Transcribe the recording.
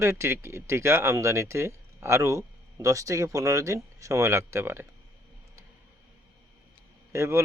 টিকা আমদানিতে আরও 10 থেকে 15 দিন সময় লাগতে পারে। এই বলে।